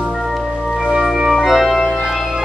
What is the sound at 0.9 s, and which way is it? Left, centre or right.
Organ, centre.